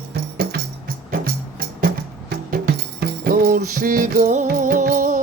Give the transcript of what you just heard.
মুর্শিদ।